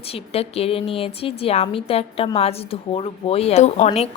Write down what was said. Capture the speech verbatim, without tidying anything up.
ছিপটা কেড়ে নিয়েছি যে আমি তো একটা মাছ ধরবই। তো অনেক।